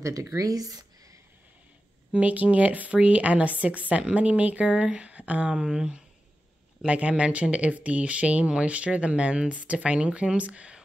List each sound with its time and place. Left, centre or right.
0.0 s speech: right
2.1 s speech: right
5.5 s speech: centre